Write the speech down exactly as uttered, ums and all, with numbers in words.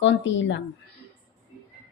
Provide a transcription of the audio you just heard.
Konti lang.